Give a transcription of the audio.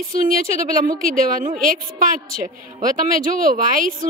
શૂન્ય છે તો પેલા મૂકી દેવાનું, એક્સ 5 છે. હવે તમે જુઓ, વાય.